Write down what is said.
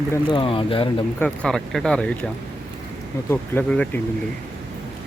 ഇവിടെ എന്തോ ആചാരമുണ്ട്, നമുക്ക് കറക്റ്റായിട്ട് അറിയില്ല. തൊട്ടിലൊക്കെ കെട്ടിയിട്ടുണ്ട്.